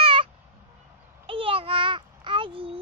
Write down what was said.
Llega allí.